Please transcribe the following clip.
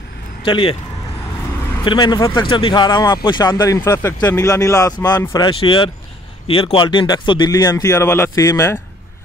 चलिए फिर मैं इंफ्रास्ट्रक्चर दिखा रहा हूँ आपको, शानदार इंफ्रास्ट्रक्चर, नीला नीला आसमान, fresh air, air quality index तो दिल्ली NCR वाला सेम है।